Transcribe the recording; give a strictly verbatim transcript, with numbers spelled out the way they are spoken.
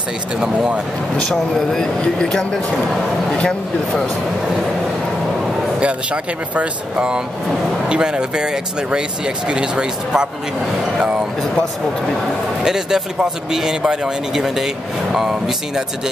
A still number one. Deshaun, uh, you, you can beat him. You can be the first. Yeah, Deshaun came in first. Um, he ran a very excellent race. He executed his race properly. Um, Is it possible to beat him? It is definitely possible to beat anybody on any given day. Um, you've seen that today.